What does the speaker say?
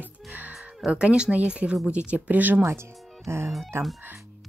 Конечно, если вы будете прижимать там.